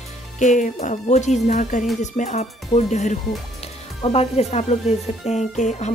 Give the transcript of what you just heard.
कि वो चीज़ ना करें जिसमें आपको डर हो। और बाकी जैसे आप लोग देख सकते हैं कि हम।